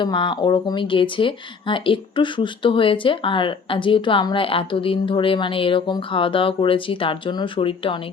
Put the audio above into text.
মা ওরকমই গেছে, একটু সুস্থ হয়েছে। আর যেহেতু আমরা এতদিন ধরে মানে এরকম খাওয়া দাওয়া করেছি, তার জন্য শরীরটা অনেক।